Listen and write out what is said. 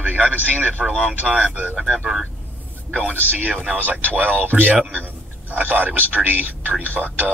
I haven't seen it for a long time, but I remember going to see it when I was like 12 or something, and I thought it was pretty, pretty fucked up.